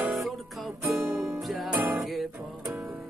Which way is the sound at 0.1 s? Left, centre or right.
Centre.